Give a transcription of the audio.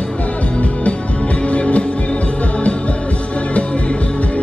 (no speech)